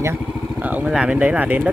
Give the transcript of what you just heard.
Nhá. Ông ấy làm đến đấy là đến đất.